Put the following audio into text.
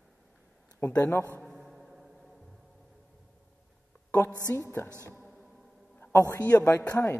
Und dennoch, Gott sieht das. Auch hier bei Kain.